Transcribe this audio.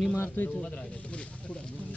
मारतोय तो.